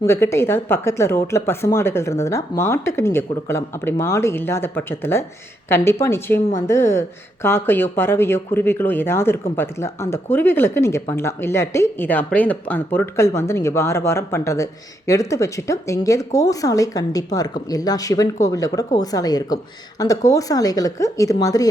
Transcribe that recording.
உங்ககிட்ட ஏதாவது பக்கத்தில் ரோட்டில் பசுமாடுகள் இருந்ததுன்னா மாட்டுக்கு நீங்கள் கொடுக்கலாம். அப்படி மாடு இல்லாத பட்சத்தில் கண்டிப்பாக நிச்சயம் வந்து காக்கையோ பறவையோ குருவிகளோ ஏதாவது இருக்கும் பார்த்தீங்களா, அந்த குருவிகளுக்கு நீங்கள் பண்ணலாம். இல்லாட்டி இதை அப்படியே அந்த பொருட்கள் வந்து நீங்கள் வார வாரம் பண்ணுறது எடுத்து வச்சுட்டு எங்கேயாவது கோசாலை கண்டிப்பாக இருக்கும். எல்லா சிவன் கோவிலில் கூட கோசாலை இருக்கும். அந்த கோசாலைகளுக்கு இது மாதிரி.